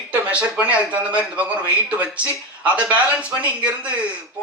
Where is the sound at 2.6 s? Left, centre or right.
Centre.